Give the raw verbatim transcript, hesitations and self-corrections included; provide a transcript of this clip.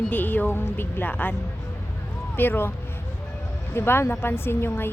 Hindi yung biglaan. Pero, 'di ba, napansin nyo ngayon.